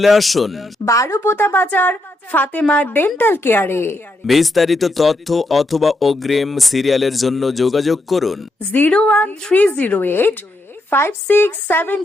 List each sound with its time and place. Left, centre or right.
0.0 s speech: centre
1.2 s a woman's voice: left
1.6 s a woman's voice: left
3.2 s a woman's voice: left
4.3 s speech: centre
8.9 s a woman's voice: left
10.8 s speech: left